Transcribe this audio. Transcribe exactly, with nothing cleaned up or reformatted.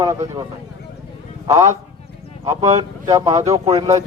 दिवस आहे. आज आपण त्या महादेव कोळींना.